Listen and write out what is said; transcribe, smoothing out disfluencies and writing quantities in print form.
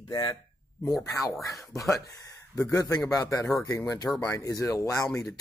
That more power. But the good thing about that Hurricane wind turbine is it allowed me to